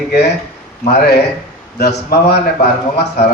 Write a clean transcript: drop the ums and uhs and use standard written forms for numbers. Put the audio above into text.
કે મારે 10મામાં અને 12મામાં સારા.